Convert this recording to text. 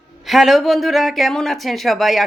Hello বন্ধুরা, কেমন আছেন সবাই?